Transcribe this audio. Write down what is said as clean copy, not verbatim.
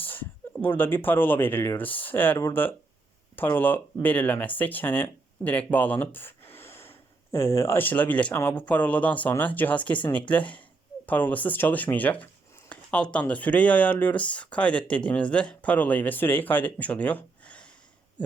Burada bir parola belirliyoruz. Eğer burada parola belirlemezsek hani direkt bağlanıp açılabilir. Ama bu paroladan sonra cihaz kesinlikle parolasız çalışmayacak. Alttan da süreyi ayarlıyoruz. Kaydet dediğimizde parolayı ve süreyi kaydetmiş oluyor.